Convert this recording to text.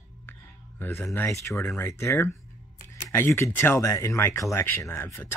There's a nice Jordan right there. And you can tell that in my collection, I have a